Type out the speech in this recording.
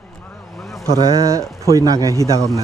Tore poi nange hi dagonne?